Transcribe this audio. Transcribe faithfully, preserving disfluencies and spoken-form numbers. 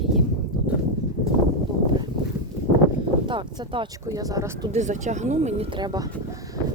Їм тут добре. Так, це тачку я зараз туди затягну, мені треба.